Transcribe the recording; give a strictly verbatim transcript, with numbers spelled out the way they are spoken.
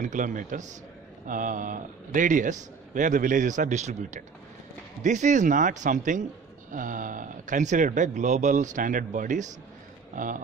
Kilometers uh, radius where the villages are distributed. This is not something uh, considered by global standard bodies. Uh,